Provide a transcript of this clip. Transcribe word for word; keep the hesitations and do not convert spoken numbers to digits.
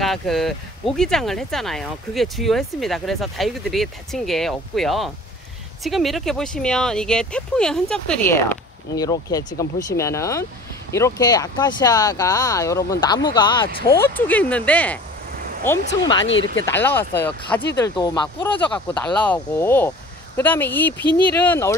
그 모기장을 했잖아요. 그게 주요했습니다. 그래서 다육이들이 다친 게 없고요. 지금 이렇게 보시면 이게 태풍의 흔적들이에요. 이렇게 지금 보시면은 이렇게 아카시아가 여러분 나무가 저쪽에 있는데 엄청 많이 이렇게 날라왔어요. 가지들도 막 부러져 갖고 날라오고, 그 다음에 이 비닐은